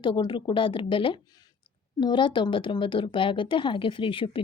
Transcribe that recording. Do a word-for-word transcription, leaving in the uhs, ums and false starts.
ತೊಗೊಂಡ್ರು ಕೂಡ ಅದ್ರ ಬೆಲೆ ನೂರ ತೊಂಬತ್ತೊಂಬತ್ತು ರೂಪಾಯಿ ಆಗುತ್ತೆ. ಹಾಗೆ ಫ್ರೀ ಶಿಪ್ಪಿಂಗ್.